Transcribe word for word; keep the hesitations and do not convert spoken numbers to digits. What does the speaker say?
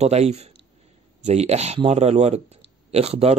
تضعيف، زي أحمر الورد، أخضر.